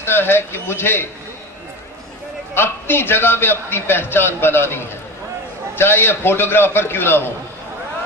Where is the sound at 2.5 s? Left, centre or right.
Left.